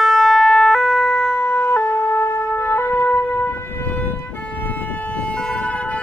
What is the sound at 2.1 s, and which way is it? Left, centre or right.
Shofar, left.